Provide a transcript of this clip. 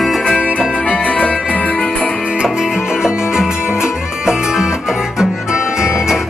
(no speech)